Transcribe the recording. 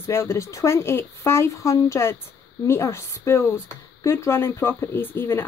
As well, there is 20 500 metre spools, good running properties even at